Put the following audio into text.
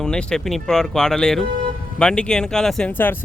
ఉన్నాయి. స్టెప్ని ఇప్పటివరకు వాడలేరు. బండికి వెనకాల సెన్సార్స్.